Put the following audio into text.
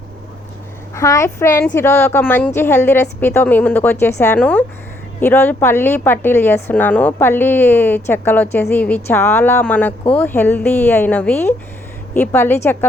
Hi friends, ఈరోజు ఒక మంచి హెల్దీ రెసిపీతో మీ ముందుకు వచ్చేసాను. ఈరోజు పల్లీ పట్టీలు చేస్తున్నాను. పల్లీ చెక్కలు వచ్చేసి ఇవి చాలా మనకు హెల్దీ అయినవి. ఈ పల్లీ చెక్కలు.